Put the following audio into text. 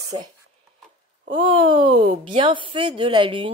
Oh, bienfait de la lune.